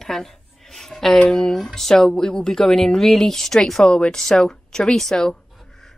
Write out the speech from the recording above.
Pan. So it will be going in really straightforward. So chorizo.